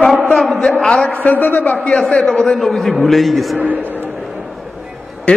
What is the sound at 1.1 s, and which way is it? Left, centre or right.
Speech, left.